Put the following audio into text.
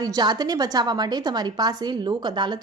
જાતને બચાવવા માટે તમારી પાસે લોક અદાલત.